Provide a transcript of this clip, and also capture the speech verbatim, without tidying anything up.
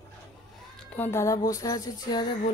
তোমার দাদা বসে আছে চেয়ারে।